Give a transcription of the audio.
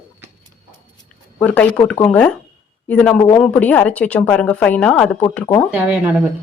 ஒரு கை போட்டுக்கோங்க. இது நம்ம ஓமப்பொடியை அரைச்சி வச்சோம் பாருங்கள் ஃபைனாக, அதை போட்டிருக்கோம். தேவையான அளவு.